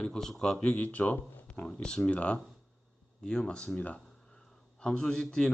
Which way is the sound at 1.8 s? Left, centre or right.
Centre.